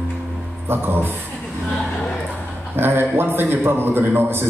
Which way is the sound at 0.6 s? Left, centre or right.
Right.